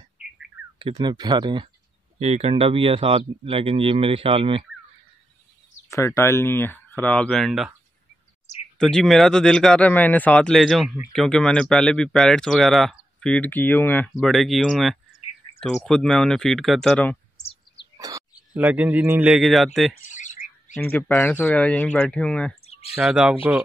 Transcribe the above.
कितने प्यारे हैं। एक अंडा भी है साथ, लेकिन ये मेरे ख्याल में फर्टाइल नहीं है, ख़राब है अंडा। तो जी मेरा तो दिल कर रहा है मैं इन्हें साथ ले जाऊं, क्योंकि मैंने पहले भी पैरेट्स वगैरह फीड किए हुए हैं, बड़े किए हुए हैं, तो ख़ुद मैं उन्हें फीड करता रहूं। लेकिन जी नहीं लेके जाते, इनके पेरेंट्स वगैरह यहीं बैठे हुए हैं, शायद आपको।